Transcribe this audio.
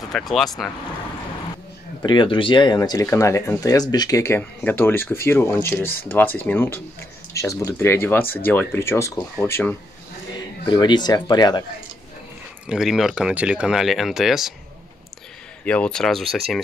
Это классно. Привет, друзья, я на телеканале НТС в Бишкеке. Готовлюсь к эфиру, он через 20 минут. Сейчас буду переодеваться, делать прическу, в общем, приводить себя в порядок. Гримерка на телеканале НТС. Я вот сразу со всеми